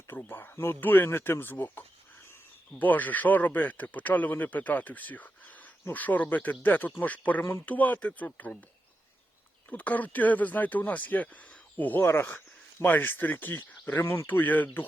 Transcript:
Труба. Ну, дує не тим звуком. Боже, що робити? Почали вони питати всіх. Ну, що робити, де тут можеш поремонтувати цю трубу? Тут кажуть, ви знаєте, у нас є у горах майстер, який ремонтує.